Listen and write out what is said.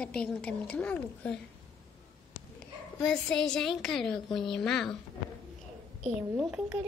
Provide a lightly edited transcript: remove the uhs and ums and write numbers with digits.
Essa pergunta é muito maluca. Você já encarou algum animal? Eu nunca encarei.